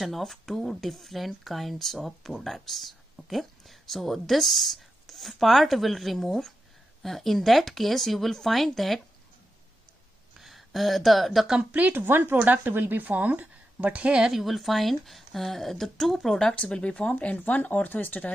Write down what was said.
Of two different kinds of products. Okay, so this part will remove. In that case, you will find that the complete one product will be formed, but here you will find the two products will be formed and one orthostearyl.